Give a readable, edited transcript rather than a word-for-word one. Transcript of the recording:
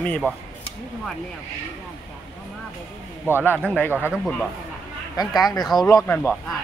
มีบ่ มีฮอดแล้วค่ะ อยู่ร้านกลางเข้ามาบ่ได้ บ่ ร้านทางใดก่อนครับ ทางพุ้นบ่ กลางๆ ได้เขาล็อกนั่นบ่